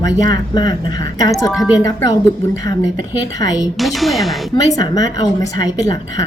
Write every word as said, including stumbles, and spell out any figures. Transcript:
ว่ายากมากนะคะ การจดทะเบียนรับรองบุตรบุญธรรมในประเทศไทยไม่ช่วยอะไร ไม่สามารถเอามาใช้เป็นหลักฐาน